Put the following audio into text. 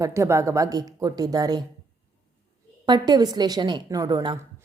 ಪಠ್ಯಭಾಗವಾಗಿ ಕೊಟ್ಟಿದ್ದಾರೆ. ಪಠ್ಯ ವಿಶ್ಲೇಷಣೆ ನೋಡೋಣ.